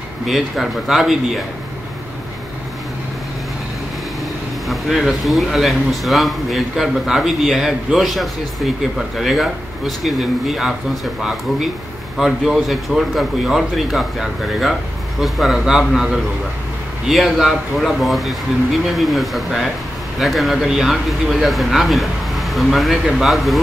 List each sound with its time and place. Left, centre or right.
0.3 s speech: centre
4.6 s speech: centre
12.2 s speech: centre
17.1 s speech: centre